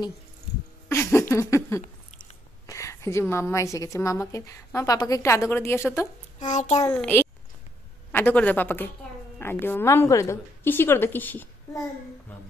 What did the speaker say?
যে মাম্মা এসে গেছে, মামাকে, মামা পাপাকে একটু আদর করে দিয়ে এসো তো। এই আদর করে দাও পাপাকে, আদর মাম করে দাও, কিসি করে দাও, কিসি।